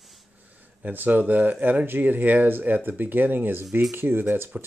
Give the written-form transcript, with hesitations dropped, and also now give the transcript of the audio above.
And so the energy it has at the beginning is VQ, that's